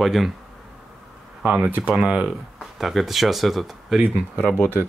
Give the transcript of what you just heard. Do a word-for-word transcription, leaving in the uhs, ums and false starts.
Один. А, ну типа она... Так, это сейчас этот ритм работает.